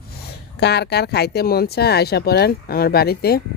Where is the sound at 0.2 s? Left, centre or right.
Left.